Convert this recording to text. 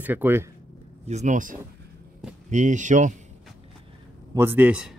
Какой износ. И еще вот здесь.